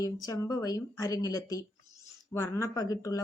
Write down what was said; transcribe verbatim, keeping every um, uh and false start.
ചെമ്പവയും അരങ്ങിലെത്തി. വർണ്ണപ്പകിട്ടുള്ള.